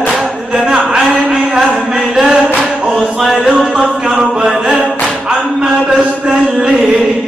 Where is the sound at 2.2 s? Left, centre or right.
Centre.